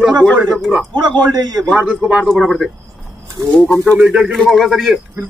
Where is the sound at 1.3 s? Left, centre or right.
Right.